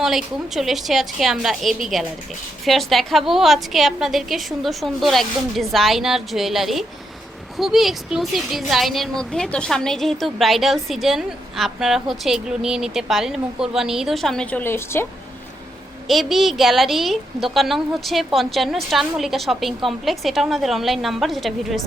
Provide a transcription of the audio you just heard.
আলাইকুম, চলে এসেছি আজকে আমরা এবি গ্যালারিতে। ফার্স্ট দেখাবো আজকে আপনাদেরকে সুন্দর সুন্দর একদম ডিজাইনার জুয়েলারি, খুবই এক্সক্লুসিভ ডিজাইনের মধ্যে। তো সামনে যেহেতু ব্রাইডাল সিজন, আপনারা হচ্ছে এগুলো নিয়ে নিতে পারেন এবং কোরবানি ঈদও সামনে চলে এসছে। এবি গ্যালারি, দোকান নং হচ্ছে 55, eastern Mallika shopping complex. এটা ওনাদের অনলাইন নাম্বার, যেটা ভিডিও।